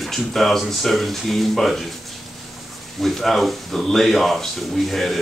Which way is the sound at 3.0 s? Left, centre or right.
Centre.